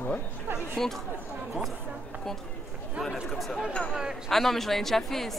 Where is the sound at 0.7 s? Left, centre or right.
Centre.